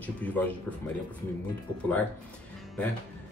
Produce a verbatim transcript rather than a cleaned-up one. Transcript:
Tipo de loja de perfumaria, é um perfume muito popular, né?